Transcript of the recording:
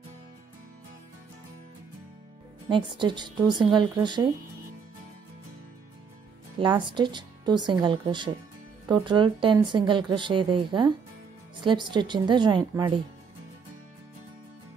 Next stitch 2 single crochet, last stitch 2 single crochet. Total 10 single crochet ಇದೆ. ಈಗ slip ಸ್ಟಿಚಿಂದ joint ಮಾಡಿ.